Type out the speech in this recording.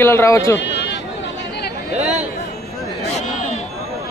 కిలోలు రావచ్చు?